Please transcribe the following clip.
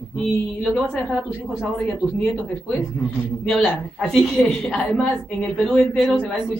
Y lo que vas a dejar a tus hijos ahora y a tus nietos después, ni hablar. Así que además en el Perú entero se va a escuchar.